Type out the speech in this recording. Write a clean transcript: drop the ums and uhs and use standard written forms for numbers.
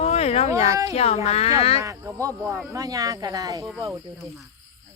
ย เราอยากเคี้ยวหมาก เคี้ยวหมากก็บ่บอกเนาะ ย่าก็ได้ บ่เว้าเดี๋ยวนี้